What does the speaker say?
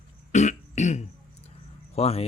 ขอให้